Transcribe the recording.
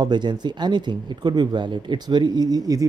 agency, anything, it could be valid. It's very easy.